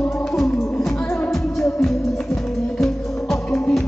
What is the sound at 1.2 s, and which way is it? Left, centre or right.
Music, centre.